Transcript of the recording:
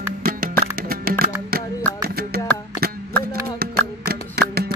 Hindijon daryosiga men ham kirdim.